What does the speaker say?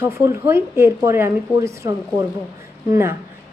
সফল হই, এরপরে আমি পরিশ্রম করব না।